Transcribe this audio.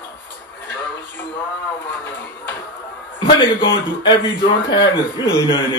Bro, what you on, my nigga? My nigga going through every drawer cabinet. You really nothing.